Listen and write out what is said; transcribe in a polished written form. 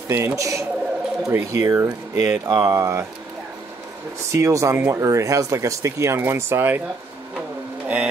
Inch right here. It seals on one, or it has like a sticky on one side.